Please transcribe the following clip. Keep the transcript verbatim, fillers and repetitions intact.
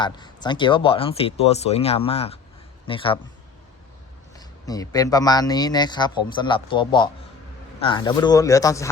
สังเกตว่าเบาะทั้ง สี่ ตัวสวยงามมาก นี่ครับ นี่เป็นประมาณนี้นะครับผมสำหรับตัวเบาะ อ่าเดี๋ยวมาดูเหลือตอนสุดท้าย